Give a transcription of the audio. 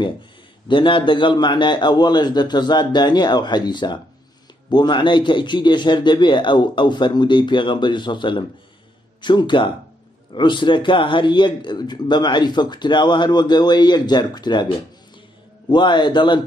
دەنا دەگەڵ مەعنای ئەوەڵش دە تەزاد دانیە ئەو حەدیسە، بۆ مەعنای تەئکیدێش هەر دەبێ ئەو فەرموودەی پێغەمبەری صلی الله علیه وسلم، چونکە عوسرەکە هەر یەک بە مەعریفە کوتراوە، هەر وەگەوەیە یەک جار کوترابێ. وایە دەڵێن.